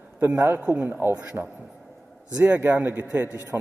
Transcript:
Bemerkungen aufschnappen. Sehr gerne getätigt von